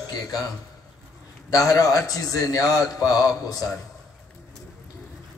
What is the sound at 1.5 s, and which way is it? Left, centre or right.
A man's voice, left.